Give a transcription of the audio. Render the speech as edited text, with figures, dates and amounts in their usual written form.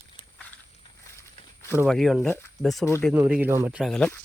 ഇവിടെ വഴിയുണ്ട്. ബസ് റൂട്ടിൽ നിന്ന് 1 കിലോമീറ്റർ അകലം.